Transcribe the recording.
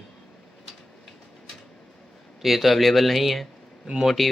तो ये तो अवेलेबल नहीं है।